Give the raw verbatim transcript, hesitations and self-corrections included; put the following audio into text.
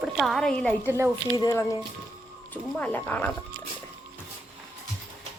ഇവിടുത്തെ ആരാ ഈ ലൈറ്റെല്ലാം ഓഫ് ചെയ്ത് കളഞ്ഞ്? ചുമ്മാ അല്ല കാണാൻ പറ്റാ.